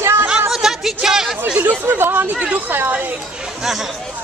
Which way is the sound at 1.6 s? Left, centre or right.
Right.